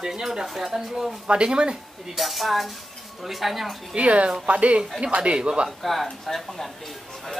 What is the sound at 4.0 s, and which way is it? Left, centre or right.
Speech, right.